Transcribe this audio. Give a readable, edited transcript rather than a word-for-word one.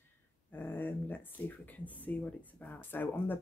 Let's see if we can see what it's about. So on the